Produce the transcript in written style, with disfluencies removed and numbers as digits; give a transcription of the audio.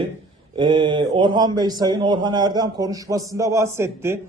Orhan Bey, Sayın Orhan Erdem konuşmasında bahsetti.